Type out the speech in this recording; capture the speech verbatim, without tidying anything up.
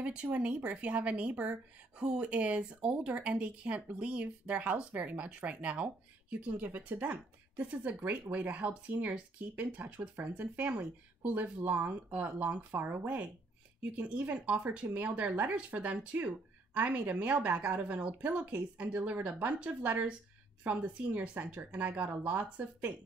It to a neighbor. If you have a neighbor who is older and they can't leave their house very much right now, you can give it to them. This is a great way to help seniors keep in touch with friends and family who live long, uh, long far away. You can even offer to mail their letters for them too. I made a mailbag out of an old pillowcase and delivered a bunch of letters from the senior center, and I got a lots of thanks.